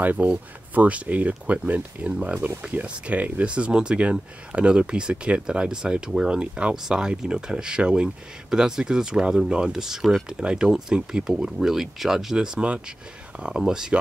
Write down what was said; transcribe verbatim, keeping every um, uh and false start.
First aid equipment in my little P S K. This is once again another piece of kit that I decided to wear on the outside, you know, kind of showing, but that's because it's rather nondescript and I don't think people would really judge this much, uh, unless you got